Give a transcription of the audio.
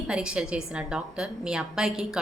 పరీక్షలు చేసిన డాక్టర్ మీ అబ్బాయికి